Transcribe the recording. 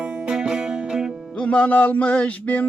Duman almış bin.